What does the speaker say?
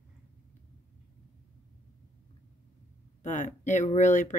But it really